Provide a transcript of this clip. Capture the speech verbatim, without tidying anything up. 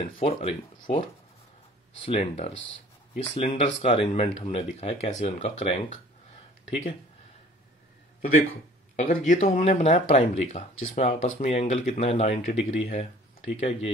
Four arrange four cylinders, ये cylinders का arrangement हमने दिखा है कैसे उनका क्रैंक, ठीक है। तो देखो अगर ये तो हमने बनाया प्राइमरी का, जिसमें आपस में एंगल कितना है, नाइन्टी डिग्री है, ठीक है, ये।